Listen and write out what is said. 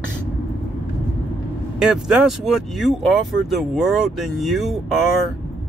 If that's what you offer the world, then you are